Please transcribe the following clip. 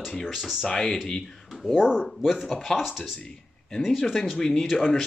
Or society or with apostasy. And these are things we need to understand.